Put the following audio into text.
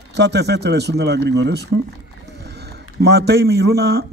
Toate fetele sunt de la Grigorescu. Matei Miruna.